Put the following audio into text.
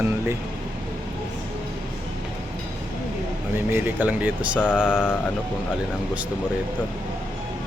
Stanley. Mamimili ka lang dito sa ano kung alin ang gusto mo rito.